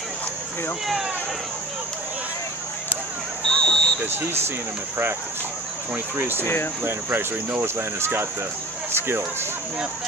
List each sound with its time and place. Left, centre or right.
3.4 s a sound: centre
4.0 s speech: right
6.1 s speech: right
6.4 s speech: left
6.8 s speech: right